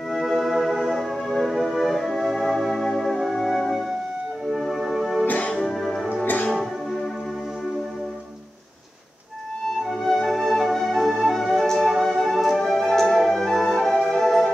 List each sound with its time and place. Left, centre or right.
0.1 s music: centre
5.2 s music: left
5.7 s music: centre
6.2 s music: left
9.8 s music: centre